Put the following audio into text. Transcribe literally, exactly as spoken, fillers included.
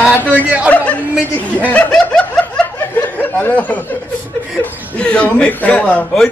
Aduh, iki ono mic iki. Halo. Iki mic tahu. Oh.